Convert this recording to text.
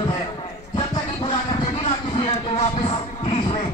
है जब तक ही पूरा करते बिना किसी रन के वापस क्रीज में।